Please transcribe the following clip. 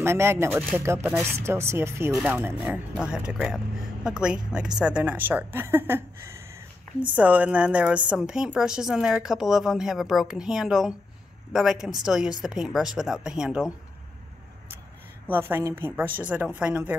My magnet would pick up, but I still see a few down in there I'll have to grab. Luckily, like I said, they're not sharp. So, and then there was some paintbrushes in there. A couple of them have a broken handle, but I can still use the paintbrush without the handle. Love finding paintbrushes. I don't find them very